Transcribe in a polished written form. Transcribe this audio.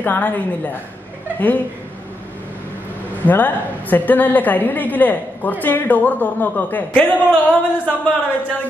കാണാൻ കഴിയുന്നില്ല. ഏയ് നിങ്ങളെ സെറ്റ് നല്ല കരിയിലേക്കില്ലേ? കുറച്ച് കഴിഞ്ഞ് ഡോർ തുറന്നു നോക്കാം. ഓക്കെ, നമ്മൾ ഓവനിൽ സംഭവമാണ് വെച്ചാൽ.